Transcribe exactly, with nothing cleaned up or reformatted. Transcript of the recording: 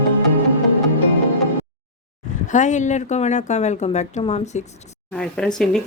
Hi எல்லாருக்கும் வணக்கம். Welcome back to Mom Six. Hi friends, இன்றைக்கி.